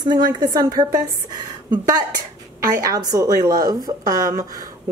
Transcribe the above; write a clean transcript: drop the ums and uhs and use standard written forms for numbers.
Something like this on purpose, but I absolutely love.